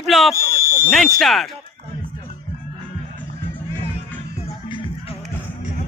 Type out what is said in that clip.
Biplab 9 star.